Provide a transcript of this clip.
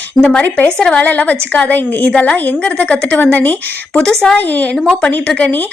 இந்த மாதிரி பேசுற வேலை எல்லாம் வச்சுக்காத, இங்க இதெல்லாம் எங்க இருந்து கத்துட்டு வந்த நீ? புதுசா என்னமோ பண்ணிட்டு இருக்க நீ.